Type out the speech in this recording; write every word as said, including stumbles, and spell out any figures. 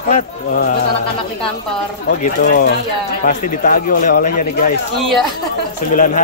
Wah. Buat anak-anak di kantor. Oh gitu. Iya. Pasti ditagih oleh-olehnya nih guys. Iya. Sembilan hari.